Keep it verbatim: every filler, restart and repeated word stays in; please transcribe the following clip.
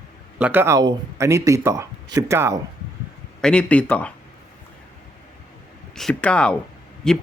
แล้วก็เอาไอ้นี่ตีต่อ สิบเก้า ไอ้นี่ตีต่อ สิบเก้า